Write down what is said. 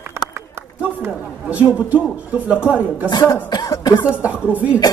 طفلة ما جاوبتوش، طفلة قارية، قصاص قصاص تحقروا فيه.